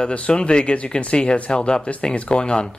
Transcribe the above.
The Sundvik, as you can see, has held up. This thing is going on.